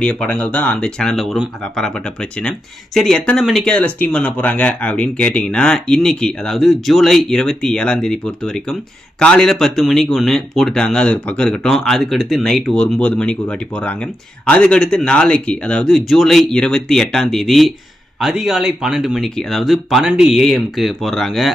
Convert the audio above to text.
படங்கள் தான் அந்த சேனலில் வரும். அது அப்பாற்பட்ட பிரச்சனை. சரி, எத்தனை மணிக்கு அதில் ஸ்ட்ரீம் பண்ண போகிறாங்க அப்படின்னு கேட்டிங்கன்னா, இன்னைக்கு அதாவது ஜூலை 27ஆம் தேதி பொறுத்த வரைக்கும் காலையில் 10 மணிக்கு ஒன்று போட்டுட்டாங்க, அது ஒரு பக்கம் இருக்கட்டும். அதுக்கடுத்து நைட்டு 9 மணிக்கு ஒரு வாட்டி போடுறாங்க. அதுக்கடுத்து நாளைக்கு அதாவது ஜூலை 28ஆம் தேதி அதிகாலை 12 மணிக்கு, அதாவது 12 AMக்கு போடுறாங்க.